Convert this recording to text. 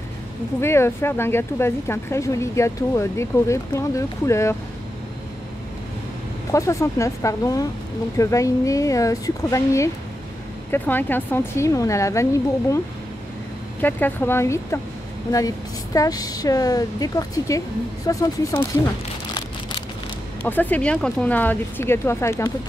Vous pouvez faire d'un gâteau basique un très joli gâteau décoré plein de couleurs. 3,69 pardon. Donc vanillé, sucre vanillé, 95 centimes. On a la vanille bourbon, 4,88. On a les pistaches décortiquées, 68 centimes. Alors ça c'est bien quand on a des petits gâteaux à faire avec un peu de